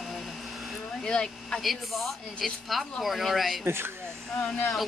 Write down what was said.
Really? They like, I threw the ball and it just It's popcorn, all right. Oh no.